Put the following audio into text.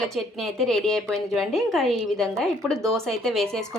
చట్నీ అయితే రెడీ అయిపోయింది చూడండి. ఇంకా ఈ విధంగా ఇప్పుడు దోశ అయితే వేసేసుకుందాం.